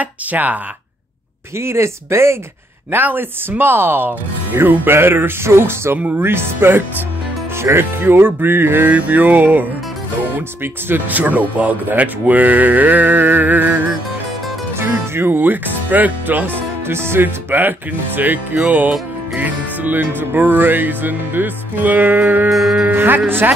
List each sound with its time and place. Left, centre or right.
0.0 s speech: right
1.6 s speech: right
2.9 s speech: right
15.1 s speech: right
16.8 s speech: right
17.2 s speech: right
22.5 s music: centre
22.8 s speech: right